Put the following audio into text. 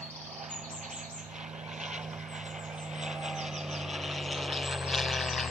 (no speech)